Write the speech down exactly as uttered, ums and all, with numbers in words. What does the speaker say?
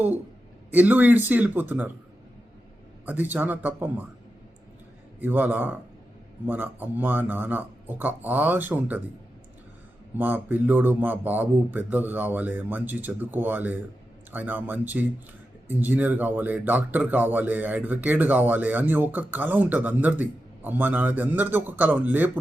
ఇల్లు ఈడ్చి వెళ్ళిపోతున్నారు. అది చాలా తప్పమ్మా. ఇవాళ మన అమ్మ నాన్న ఒక ఆశ ఉంటుంది, మా పిల్లోడు, మా బాబు పెద్దగా కావాలి, మంచి చదువుకోవాలి, ఆయన మంచి ఇంజనీర్ కావాలి, డాక్టర్ కావాలి, అడ్వకేట్ కావాలి అని ఒక కల ఉంటుంది అందరిది. అమ్మ నాన్నది అందరిది ఒక కల. లేపు.